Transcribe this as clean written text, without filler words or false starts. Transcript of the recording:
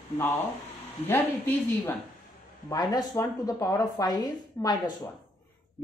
Now here it is even. Minus 1 to the power of 5 is minus 1.